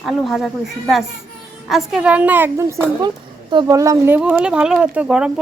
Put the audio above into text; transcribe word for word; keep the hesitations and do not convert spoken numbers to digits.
আলু ভাজা করেছি, ব্যাস। আজকের রান্না একদম সিম্পল। তো বললাম লেবু হলে ভালো হতো, গরম।